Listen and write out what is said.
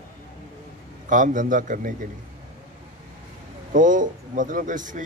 काम धंधा करने के लिए। तो मतलब इसलिए।